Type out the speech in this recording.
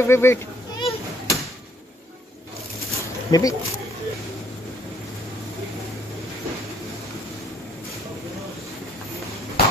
Wait, wait. Baby.